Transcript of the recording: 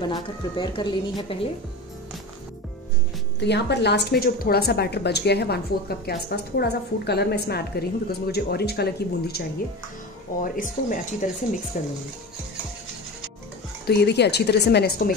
बनाकर प्रिपेयर कर लेनी है पहले। तो यहाँ पर लास्ट में जो थोड़ा सा बैटर बच गया है 1/4 कप के आसपास, थोड़ा सा फूड कलर मैं इसमें ऐड कर रही हूँ because मुझे ऑरेंज कलर की बूंदी चाहिए, और इसको मैं अच्छी तरह से मिक्स कर लूँगी। तो ये देखिए अच्छी तरह से मैंने इसको मिक्स